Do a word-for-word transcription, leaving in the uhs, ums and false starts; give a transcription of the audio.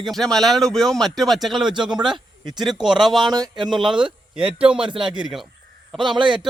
പക്ഷേ മലയാളിയുടെ ഉപയോഗം മറ്റ് പച്ചക്കറികൾ വെച്ച് നോക്കുമ്പോൾ ഇച്ചിരി കുറവാണ് എന്നുള്ളത് ഏറ്റവും മനസ്സിലാക്കിയിരിക്കണം. അപ്പോൾ നമ്മൾ ഏറ്റവും